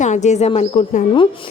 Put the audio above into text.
Start చేద్దాం అనుకుంటున్నాను.